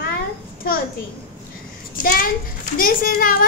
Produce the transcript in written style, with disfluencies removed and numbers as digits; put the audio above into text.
13. Then this is our